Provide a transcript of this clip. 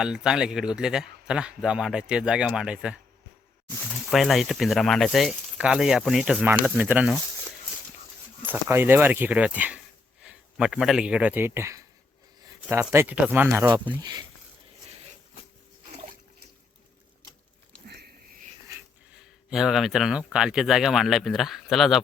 काल चांगल्या खेकडे गुतले त्या. चला जा मांडायचं, ते जाग्यावर मांडायचं. पहिला इथं पिंजरा मांडायचा आहे. कालही आपण इथंच मांडलाच मित्रांनो. सकाळी लय बारीक खेकडे होते, मटमटाला खेकडे होते इथं. तर आत्ताही तिथंच मांडणार आहो आपण. हे बघा मित्रांनो, कालच्या जाग्या मांडलाय पिंजरा. चला जा.